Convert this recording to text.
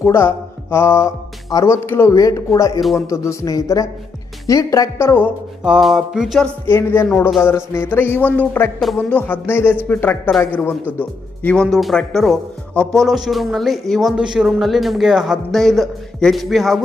ಕೂಡ 60 kilo wait ಕೂಡ ಇರುವಂಥದ್ದು ಸ್ನೇಹಿತರೆ. ಈ ಟ್ರ್ಯಾಕ್ಟರು ಫ್ಯೂಚರ್ಸ್ ಏನಿದೆ ನೋಡೋದಾದರೆ ಸ್ನೇಹಿತರೆ, ಈ ಒಂದು ಟ್ರ್ಯಾಕ್ಟರ್ ಬಂದು 15 HP tractor ಆಗಿರುವಂಥದ್ದು. ಈ ಒಂದು ಟ್ರ್ಯಾಕ್ಟರು ಅಪೋಲೋ ಶೋರೂಮ್ನಲ್ಲಿ, ಈ ಒಂದು ಶೋರೂಮ್ನಲ್ಲಿ ನಿಮಗೆ 15 HP ಹಾಗೂ.